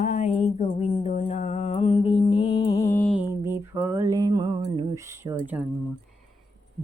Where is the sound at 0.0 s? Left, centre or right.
Left.